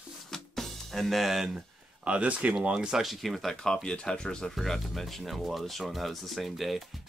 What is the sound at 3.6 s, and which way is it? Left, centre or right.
Speech, centre.